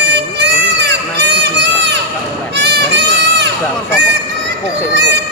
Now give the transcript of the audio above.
Nanti dipindah, gak oleh. Gak sombong. Kok sik urung.